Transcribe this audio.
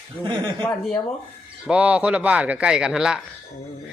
อยู่บ้านเดียวบ่ บ่ คนละบ้านก็ใกล้กันหั่นละ เออ